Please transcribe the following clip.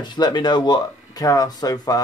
Just let me know what car so far.